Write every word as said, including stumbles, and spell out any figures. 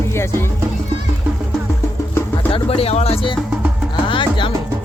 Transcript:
ગયા છે. આ તડબડિયા વાળા છે. હા, જામી.